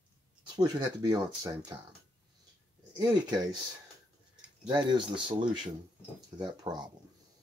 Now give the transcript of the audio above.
The switch would have to be on at the same time. In any case, that is the solution to that problem.